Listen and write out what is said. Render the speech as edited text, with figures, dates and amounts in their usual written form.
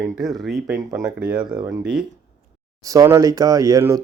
Repaint பண்ண கிடையாது வண்டி. சோனாலிகா 700.